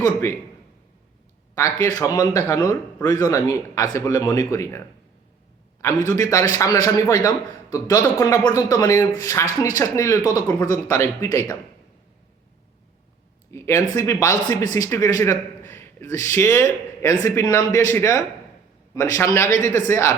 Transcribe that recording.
করবে তাকে সম্মান দেখানোর প্রয়োজন আমি আছে বলে মনে করি না। আমি যদি তার সামনাসামনি পাইতাম তো যতক্ষণ না পর্যন্ত মানে শ্বাস নিঃশ্বাস নিলে ততক্ষণ পর্যন্ত তার আমি পিটাইতাম। এনসিপি বালসিপি সৃষ্টি করে সেটা সে এনসিপির নাম দিয়ে সেটা মানে সামনে আগে যেতেছে। আর।